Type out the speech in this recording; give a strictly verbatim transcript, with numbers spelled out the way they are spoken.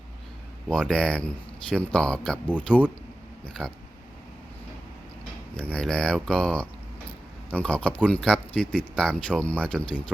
วอแดงเชื่อมต่อกับบลูทูธนะครับ ยังไงแล้วก็ ต้องขอขอบคุณครับที่ติดตามชมมาจนถึงตรง